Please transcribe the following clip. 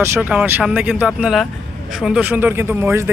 দর্শক, আমার সামনে কিন্তু আপনারা সুন্দর সুন্দর কিন্তু মহিষ।